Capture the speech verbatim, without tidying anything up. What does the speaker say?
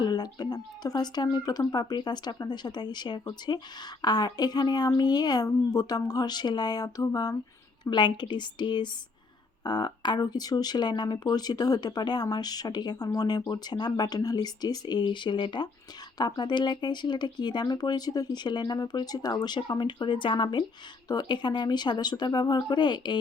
লাগবে না। তো ফার্স্টে আমি প্রথম পাপড়ির কাজটা আপনাদের সাথে আগে শেয়ার করছি। আর এখানে আমি বোতাম ঘর সেলাই অথবা ব্ল্যাঙ্কেট স্টিচ, আরও কিছু সেলাই নামে পরিচিত হতে পারে, আমার সঠিক এখন মনে পড়ছে না, button whole stitch এই সেলাইটা। তো আপনাদের এলাকায় এই সেলাইটা কী নামে পরিচিত, কী সেলাই নামে পরিচিত অবশ্যই কমেন্ট করে জানাবেন। তো এখানে আমি সাদা সুতা ব্যবহার করে এই